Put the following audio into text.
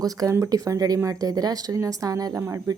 ಗೋಸ್ಕರ ಅಂದ್ಬಿಟ್ಟು tiffin ready ಮಾಡ್ತಾಯಿದ್ದಾರೆ. ಅಷ್ಟರಲ್ಲಿ ನಾನು ಸ್ನಾನ ಎಲ್ಲ ಮಾಡಿಬಿಟ್ಟು.